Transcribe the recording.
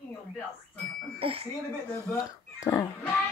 Your best. See you in a bit then, Bert.